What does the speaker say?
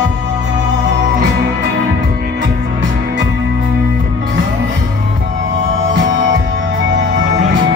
(no speech)